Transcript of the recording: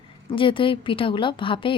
যেহেতু এই পিঠাগুলো ভাপে।